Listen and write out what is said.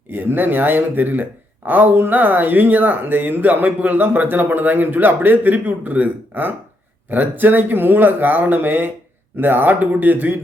என்ன நியாயம்னு தெரியல. ஆவுன்னா இவங்க தான் இந்த இந்து அமைப்புகள் தான் பிரச்சனை பண்ணுதாங்கன்னு சொல்லி அப்படியே திருப்பி விட்டுறது. பிரச்சனைக்கு மூல காரணமே இந்த ஆட்டுக்குட்டியை தூக்கிட்டு.